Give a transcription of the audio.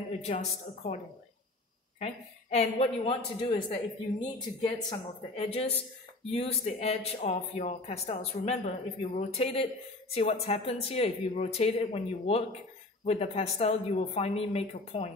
Adjust accordingly. Okay, and what you want to do is that if you need to get some of the edges, use the edge of your pastels. Remember, if you rotate it, see what happens here? If you rotate it when you work with the pastel, you will finally make a point.